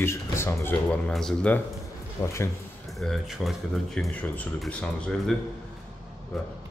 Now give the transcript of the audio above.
Bir sanuzel var mənzildə, lakin kifayət qədər geniş ölçülü bir sanuzeldir və.